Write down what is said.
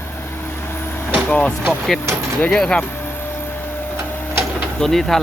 แล้วก็ sprocket เหลือเยอะครับ ตัวนี้ถ้า